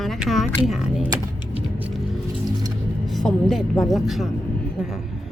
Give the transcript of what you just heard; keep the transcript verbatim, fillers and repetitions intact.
นะคะที่หานี่ สมเด็จวัดระฆังนะคะ